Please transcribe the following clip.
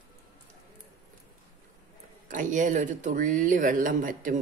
കയ്യിലൊരു തുള്ളി വെള്ളം പറ്റും.